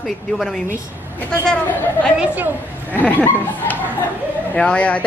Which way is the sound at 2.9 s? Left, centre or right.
Left.